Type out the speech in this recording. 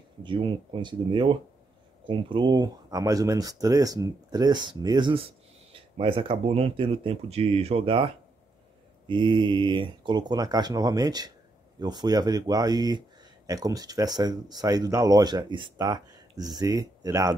De um conhecido meu, comprou há mais ou menos três meses, mas acabou não tendo tempo de jogar e colocou na caixa novamente. Eu fui averiguar e é como se tivesse saído da loja, está zerado.